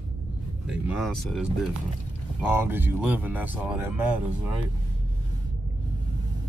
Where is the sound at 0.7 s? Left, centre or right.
Centre.